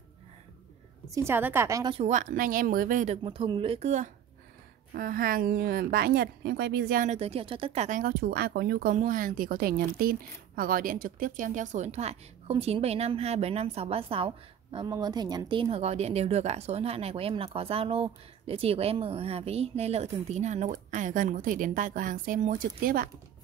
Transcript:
Xin chào tất cả các anh các chú ạ. Nay em mới về được một thùng lưỡi cưa hàng bãi Nhật. Em quay video để giới thiệu cho tất cả các anh các chú, ai có nhu cầu mua hàng thì có thể nhắn tin hoặc gọi điện trực tiếp cho em theo số điện thoại 0975 275 636. Mọi người có thể nhắn tin hoặc gọi điện đều được ạ. Số điện thoại này của em là có Zalo. Địa chỉ của em ở Hà Vĩ, Lê Lợi, Thường Tín, Hà Nội. Ai ở gần có thể đến tại cửa hàng xem mua trực tiếp ạ.